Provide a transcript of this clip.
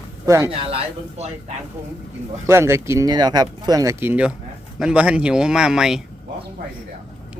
เฟื่อง หญ้าหลายเบิ่งปล่อยกลางคงสิกินบ่ เฟื่องก็กินอยู่แล้วครับ เฟื่องก็กินอยู่ มันบ่ทันหิวมาใหม่ บ่ของไฟนี่แหล้ว